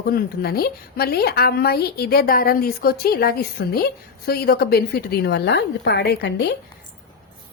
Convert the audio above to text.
ఉంటుందని. మళ్ళీ ఆ అమ్మాయి ఇదే దారాన్ని తీసుకొచ్చి ఇలాగ ఇస్తుంది. సో ఇది ఒక బెనిఫిట్ దీనివల్ల, ఇది పాడేయకండి.